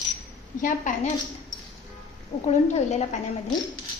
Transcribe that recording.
ह्या पाण्यात, उकळून ठेवलेल्या पाण्यामध्ये.